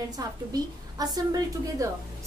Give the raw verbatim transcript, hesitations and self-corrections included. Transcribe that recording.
Have to be assembled together.